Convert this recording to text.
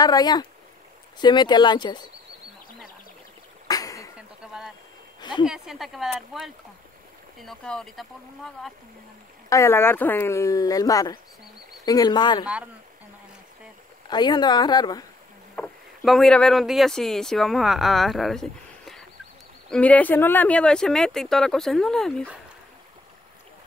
Agarra ya. Se mete a lanchas. No, me da miedo. Porque siento que va a dar. No es que sienta que va a dar vuelta, sino que ahorita por los lagartos me da miedo. Hay lagartos en el mar. Sí. En el mar. En el mar, en el estero. Ahí es donde van a agarrar, va. Vamos a ir a ver un día si vamos a agarrar así. Mire, ese no le da miedo, él se mete y toda la cosa. No le da miedo.